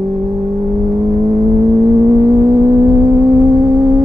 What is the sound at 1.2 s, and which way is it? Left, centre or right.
Vehicle, right.